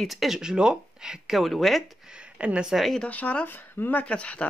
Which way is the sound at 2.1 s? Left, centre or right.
Right.